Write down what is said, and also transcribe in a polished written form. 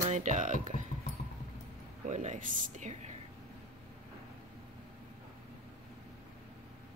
My dog when I stare at her.